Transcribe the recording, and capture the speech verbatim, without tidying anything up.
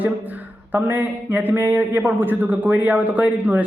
છે. તમને ત્યાંથી મેં એ પણ પૂછ્યું હતું કે ક્વેરી આવે તો કઈ રીતનું રહેશે.